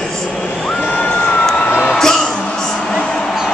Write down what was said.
Guns.